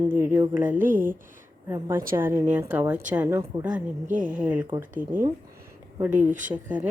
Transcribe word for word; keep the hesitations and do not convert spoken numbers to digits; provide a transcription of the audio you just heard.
ವಿಡಿಯೋಗಳಲ್ಲಿ ಬ್ರಹ್ಮಚಾರಿಣಿಯ ಕವಚನೂ ಕೂಡ ನಿಮಗೆ ಹೇಳ್ಕೊಡ್ತೀನಿ. ನೋಡಿ ವೀಕ್ಷಕರೇ.